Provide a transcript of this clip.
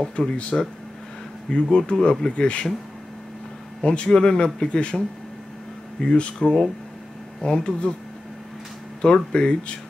To reset, you go to application. Once you are in application, you scroll onto the third page.